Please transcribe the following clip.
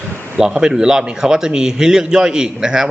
ลองเข้าไปดูอีกรอบนี้เขาก็จะมีให้เลือกย่อยอีกนะฮะ